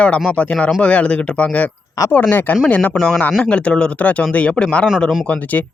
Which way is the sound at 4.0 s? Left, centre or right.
Left.